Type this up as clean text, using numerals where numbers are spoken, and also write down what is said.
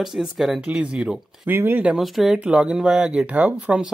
Is currently 0. We will demonstrate login via GitHub from